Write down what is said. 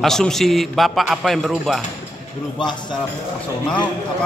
Asumsi Bapak apa yang berubah? Berubah secara personal, apa?